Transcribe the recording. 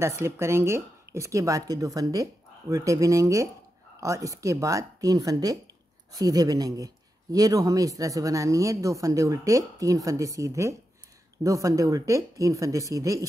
Slip करेंगे, इसके बाद के 2 फंदे उल्टे बिनेंगे और इसके बाद 3 फंदे सीधे बिनेंगे। ये रो हमें इस तरह से बनानी है, 2 फंदे उल्टे 3 फंदे सीधे, 2 फंदे उल्टे 3 फंदे सीधे।